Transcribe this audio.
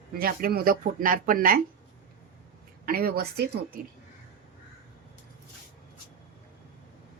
म्हणजे आपले मोदक फुटणार पण नाही आणि व्यवस्थित होतील.